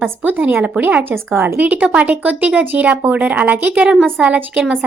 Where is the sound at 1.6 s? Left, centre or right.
Right.